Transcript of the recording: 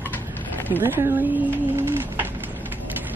Literally.